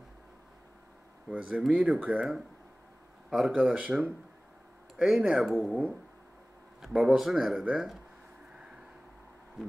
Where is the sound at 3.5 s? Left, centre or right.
Right.